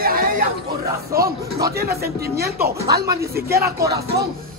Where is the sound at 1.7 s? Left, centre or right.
Right.